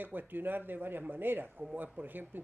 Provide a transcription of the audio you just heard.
Cuestionar de varias maneras, como es por ejemplo.